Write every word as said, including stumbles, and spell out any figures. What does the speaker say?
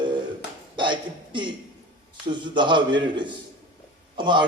Belki bir sözü daha veririz. Ama